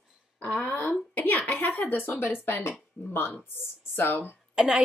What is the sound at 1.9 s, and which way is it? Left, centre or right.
Speech, left.